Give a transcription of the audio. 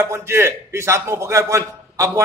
પંચ છે એ સાતમો પગાર પંચ આપવા.